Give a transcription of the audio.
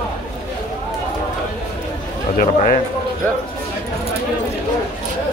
هذه 40.